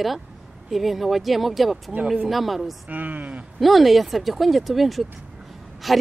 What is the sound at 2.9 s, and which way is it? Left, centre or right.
Speech, right.